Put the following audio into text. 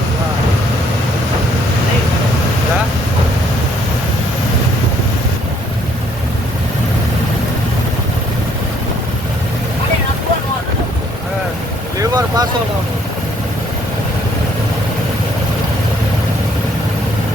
હા. હા? લીવર પાછો.